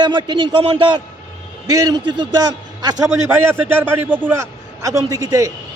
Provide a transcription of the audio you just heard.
আমার training commander বীর মুক্তিযোদ্ধা আশরাফ আলী ভাই আছে, যার বাড়ি বগুড়া আদমদিঘিতে।